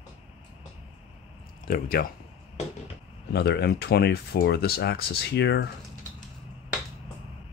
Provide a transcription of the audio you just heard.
There we go. Another M20 for this axis here.